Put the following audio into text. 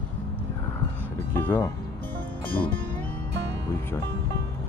야, 이렇게 해서 아주 보십시오.